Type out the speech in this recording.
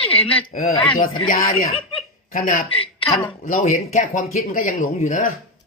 เห็นนะ เออไอตัวสัญญาเนี่ย ขนาด ค่ะ เราเห็นแค่ความคิดมันก็ยังหลงอยู่นะ